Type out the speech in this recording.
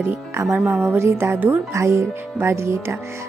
আমার মামাবাড়ির দাদুর ভাইয়ের বাড়ি এটা।